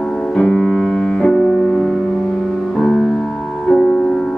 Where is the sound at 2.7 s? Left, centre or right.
Centre.